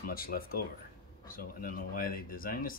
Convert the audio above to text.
Much left over. So I don't know why they designed this.